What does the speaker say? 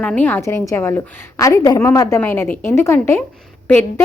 ఆచరించేవాళ్ళు. అది ధర్మబద్ధమైనది. ఎందుకంటే పెద్ద